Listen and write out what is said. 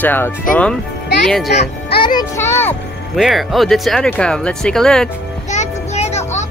Out from the engine. Other cab. Where? Oh, that's the other cab. Let's take a look. That's where the